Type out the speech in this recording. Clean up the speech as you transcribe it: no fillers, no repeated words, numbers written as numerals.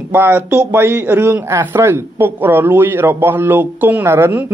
បើទោះបីរឿងអាស្រូវពុករលួយរបស់លោកគង់ណារិន។